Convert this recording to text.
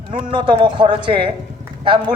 ন্যূনতম খরচে।